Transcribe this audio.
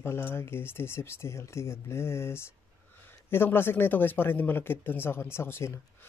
Palagi. Stay safe, stay healthy. God bless. Itong plastic na ito guys, para hindi malagkit dun sa kusina.